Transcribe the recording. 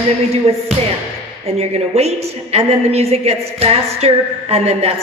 And then we do a stamp, and you're gonna wait, and then the music gets faster, and then that's